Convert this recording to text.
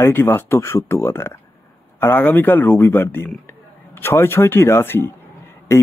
আর এটি বাস্তব সত্য কথা। আর আগামীকাল রবিবার দিন 6-6টি রাশি এই।